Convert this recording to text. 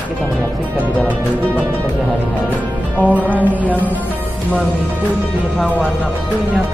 Kita menyaksikan di dalam kehidupan kita sehari-hari orang yang mengikuti hawa nafsunya.